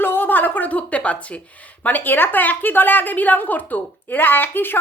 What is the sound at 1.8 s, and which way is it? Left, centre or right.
A woman's voice, left.